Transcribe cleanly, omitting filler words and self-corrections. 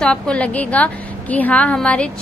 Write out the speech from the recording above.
तो आपको लगेगा कि हाँ हमारे।